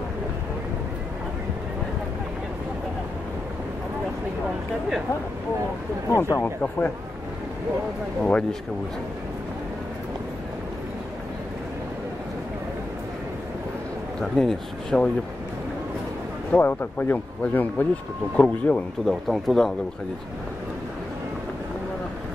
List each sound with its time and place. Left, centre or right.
6.1 s speech: left
6.4 s speech: left
8.2 s speech: centre
14.2 s speech: centre
16.5 s speech: left
19.0 s speech: centre